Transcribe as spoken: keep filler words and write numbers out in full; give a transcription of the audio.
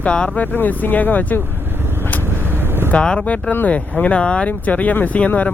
Carburettor missing ഒക്കെ വെച്ച്, carburettor ഒന്നുമേ അങ്ങനെ ആരും ചെറിയ മിസ്സിംഗ് എന്ന്.